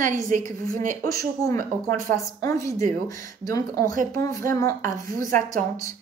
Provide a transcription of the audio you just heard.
Que vous venez au showroom ou qu'on le fasse en vidéo. Donc, on répond vraiment à vos attentes.